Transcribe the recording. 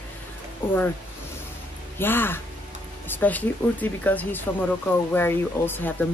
Or yeah, especially Urti, because he's from Morocco, where you also have the